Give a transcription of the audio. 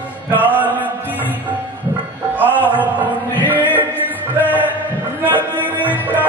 डाल दी आपने जिस पे नजर।